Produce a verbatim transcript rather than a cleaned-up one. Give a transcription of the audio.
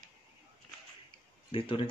Dito rin.